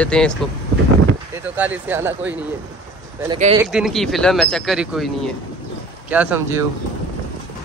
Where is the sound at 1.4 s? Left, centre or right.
Centre.